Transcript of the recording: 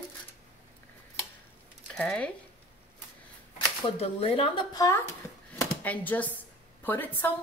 Okay. Put the lid on the pot and just put it somewhere.